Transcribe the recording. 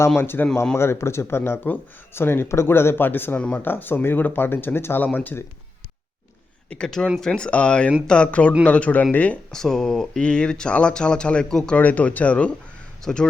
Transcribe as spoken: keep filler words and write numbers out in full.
మంచిదని మా అమ్మగారు ఎప్పుడో చెప్పారు నాకు. సో నేను ఇప్పటికి కూడా అదే పాటిస్తాను అనమాట. సో మీరు కూడా పాటించండి, చాలా మంచిది. ఇక్కడ చూడండి ఫ్రెండ్స్, ఎంత క్రౌడ్ ఉన్నారో చూడండి. సో ఈ ఇయర్ చాలా చాలా చాలా ఎక్కువ క్రౌడ్ అయితే వచ్చారు. సో చూడండి.